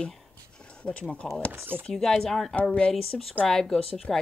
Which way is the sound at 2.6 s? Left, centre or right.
Left.